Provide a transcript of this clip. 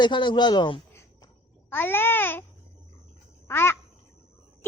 এখানে ঘুরালাম। আলে।